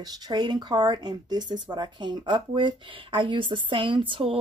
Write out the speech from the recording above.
Trading card, and this is what I came up with. I used the same tool.